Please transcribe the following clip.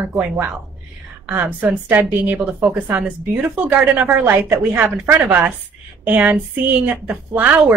Going well. So instead, being able to focus on this beautiful garden of our life that we have in front of us and seeing the flowers.